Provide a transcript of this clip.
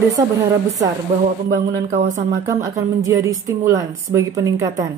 Desa berharap besar bahwa pembangunan kawasan makam akan menjadi stimulans bagi peningkatan.